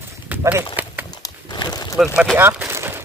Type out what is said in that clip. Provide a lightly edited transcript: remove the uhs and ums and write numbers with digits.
ມາພີ້ ເບິ່ງ ມາພີ້ ເອົາ.